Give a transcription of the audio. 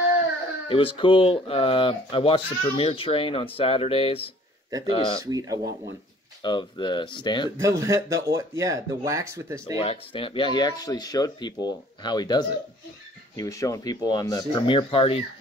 It was cool. I watched the premiere train on Saturdays. That thing is sweet. I want one. Of the stamp? The wax with the stamp. The wax stamp. Yeah, he actually showed people how he does it. He was showing people on the premiere party.